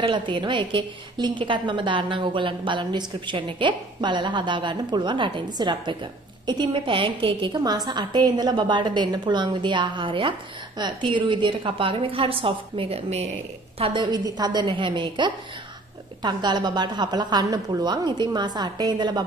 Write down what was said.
කරලා තියෙනවා. ඒකේ ලින්ක් එකත් මම දාන්නම් ඔයගොල්ලන්ට බලන්න ඩිස්ක්‍රිප්ෂන් එකේ බලලා හදාගන්න පුළුවන් රටඉඳි සිරප් එක. ඉතින් මේ පෑන් කේක් එක මාස 8 ඉඳලා බබාට දෙන්න පුළුවන් විදිහේ ආහාරයක්. තීරු විදියට කපාගෙන මේක හරි සොෆ්ට්, මේක මේ තද නැහැ මේක. ටක් ගාලා බබාට හපලා කන්න පුළුවන්. ඉතින් මාස 8 ඉඳලා.